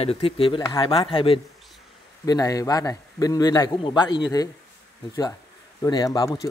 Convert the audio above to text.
Được thiết kế với lại hai bát hai bên. Bên này bát này, bên này cũng một bát y như thế. Được chưa ạ? Đôi này em báo 1,8 triệu.